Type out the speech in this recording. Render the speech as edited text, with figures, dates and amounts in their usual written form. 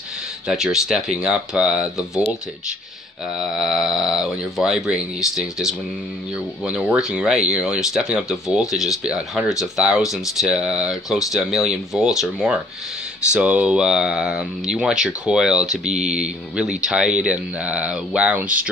That you're stepping up the voltage when you're vibrating these things, because when they're working right, you know, you're stepping up the voltages at hundreds of thousands to close to a million volts or more. So you want your coil to be really tight and wound.